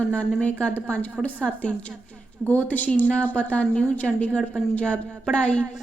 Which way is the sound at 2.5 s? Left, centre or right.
Left.